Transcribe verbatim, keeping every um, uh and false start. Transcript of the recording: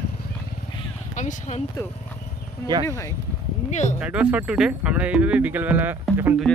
আমি শান্ত মনে হয়। That was for today. আমরা এইভাবেই বিকেলবেলা যখন দুজন।